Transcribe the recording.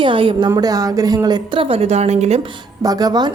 തീർച്ചയായും നമ്മുടെ ആഗ്രഹങ്ങൾ എത്ര വലുതാണെങ്കിലും ഭഗവാൻ.